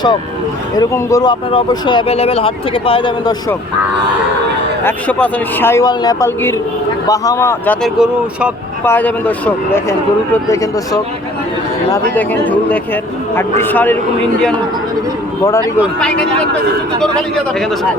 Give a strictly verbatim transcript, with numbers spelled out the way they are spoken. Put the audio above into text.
দর্শক, এরকম গরু আপনারা অবশ্যই অ্যাভেলেবেল হাট থেকে পাওয়া যাবেন দর্শক। একশো পার্সেন্ট সাইওয়াল, নেপালগির, বাহামা জাতের গরু সব পাওয়া যাবেন দর্শক। দেখেন গরুটা দেখেন দর্শক, নাভি দেখেন, ঝুল দেখেন, হাড্ডি সার এরকম ইন্ডিয়ান বর্ডারি গরু দেখেন দর্শক।